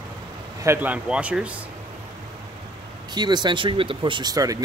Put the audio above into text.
Headlamp washers, keyless entry with the push to start ignition.